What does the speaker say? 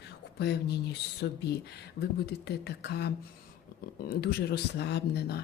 Впевненість в собі. Ви будете така дуже розслаблена.